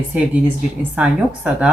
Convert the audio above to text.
Sevdiğiniz bir insan yoksa da.